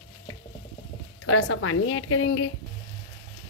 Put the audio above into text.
थोड़ा सा पानी ऐड करेंगे।